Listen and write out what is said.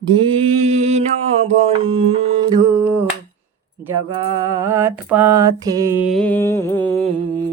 Dinabandhu জগৎপথে।